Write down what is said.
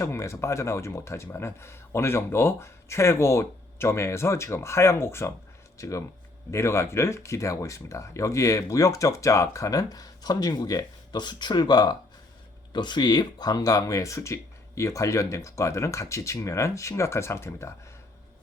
국면에서 빠져나오지 못하지만은 어느 정도 최고점에서 지금 하향 곡선 지금 내려가기를 기대하고 있습니다. 여기에 무역 적자 악화는 선진국의 또 수출과 또 수입, 관광 외 수지 이에 관련된 국가들은 같이 직면한 심각한 상태입니다.